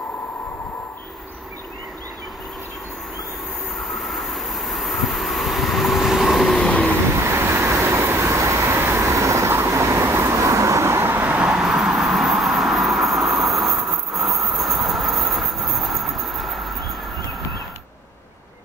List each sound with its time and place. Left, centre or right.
3.7 s vehicle: centre
7.2 s vehicle: right
9.1 s vehicle: right
11.4 s vehicle: centre